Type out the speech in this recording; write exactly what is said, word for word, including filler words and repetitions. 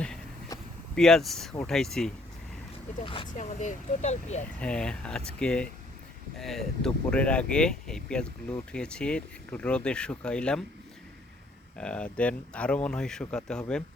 পেঁয়াজ উঠাইছি। এটা হচ্ছে আমাদের টোটাল পেঁয়াজ। হ্যাঁ, আজকে দুপুরের আগে এই পেঁয়াজগুলো উঠিয়েছি, একটু রোদে শুকাইলাম, দেন আরও মনে হয় শুকাতে হবে।